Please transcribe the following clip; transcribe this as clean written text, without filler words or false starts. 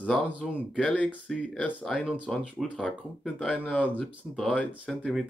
Samsung Galaxy S21 Ultra kommt mit einer 17,3 cm.